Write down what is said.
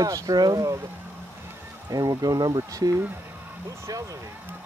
Strobe. And we'll go number 2. Whose shells are these?